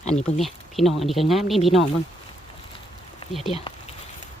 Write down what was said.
อันนี้เบิ่งเนี่ยพี่น้อง อันนี้ก็งามเด้พี่น้องเบิ่ง เดี๋ยวเดี๋ยว